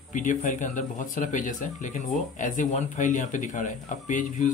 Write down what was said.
PDF file के अंदर बहुत सारा पेजेस है, लेकिन वो as a one file यहाँ पे दिखा रहा है। आप पेज व्यूज।